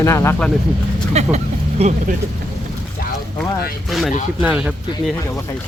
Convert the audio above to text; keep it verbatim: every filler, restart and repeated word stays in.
น่ารักละหนึ่ง เพราะว่าเจอกันใหม่ในคลิปหน้านะครับ คลิปนี้ถ้าเกิดว่าใคร